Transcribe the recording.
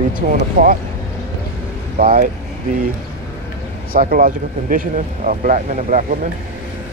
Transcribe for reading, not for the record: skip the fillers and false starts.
Be torn apart by the psychological conditioning of black men and black women.